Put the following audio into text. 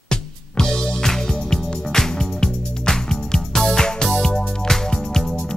(no speech)